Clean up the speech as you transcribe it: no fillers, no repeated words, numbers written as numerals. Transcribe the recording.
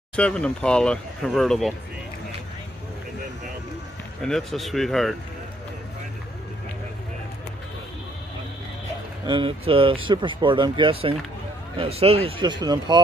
7 Impala convertible. And it's a sweetheart. And it's a Supersport, I'm guessing. And it says it's just an Impala.